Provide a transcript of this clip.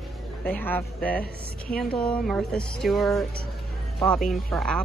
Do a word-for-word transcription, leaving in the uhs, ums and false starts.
They have this candle, Martha Stewart, bobbing for apples.